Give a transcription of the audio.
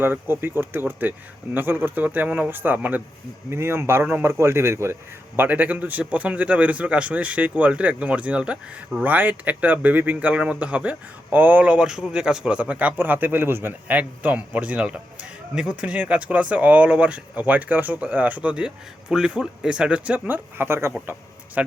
Copy করতে করতে, নকল করতে করতে এমন অবস্থা, মানে মিনিমাম 12 নম্বর কোয়ালিটি বের করে। বাট এটা কিন্তু সে প্রথম যেটা বেরিয়েছিল কাশ্মীর, সেই কোয়ালিটির একদম অরিজিনালটা। লাইট একটা বেবি পিঙ্ক কালারের মধ্যে হবে, অল ওভার সুতো দিয়ে কাজ করা আছে। আপনার কাপড় হাতে পেলে বুঝবেন একদম অরিজিনালটা। নিখুঁত ফিনিশিংয়ের কাজ করা আছে, all over white colour সুতো দিয়ে ফুললি ফুল। এই সাইড হচ্ছে আপনার হাতার কাপড়টা। সাইড।